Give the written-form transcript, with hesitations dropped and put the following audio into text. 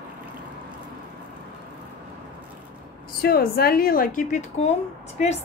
Все, залила кипятком. Теперь